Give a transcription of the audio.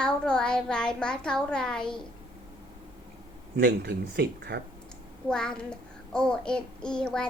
รออะไรมากเท่าไหร่ 1 ถึง 10ครับ One ONE one.